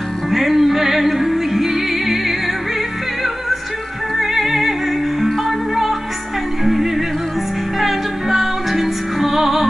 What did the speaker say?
When men who hear refuse to pray, on rocks and hills and mountains call.